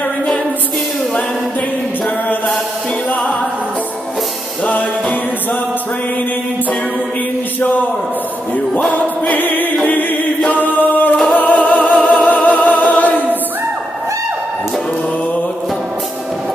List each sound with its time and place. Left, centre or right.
8.7 s music: left
9.8 s a capella: left
11.2 s music: left